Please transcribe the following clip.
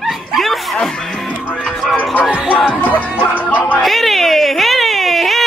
Give me. Hit it, hit it, hit.